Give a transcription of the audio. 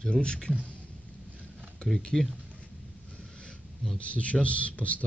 Ручки, крюки. Вот сейчас поставим.